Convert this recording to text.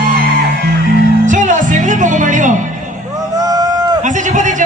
Chola, sing le poko mani ho. Ase chepate.